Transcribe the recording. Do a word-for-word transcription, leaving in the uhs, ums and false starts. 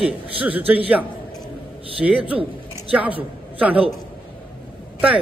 事实真相，协助家属善后。待。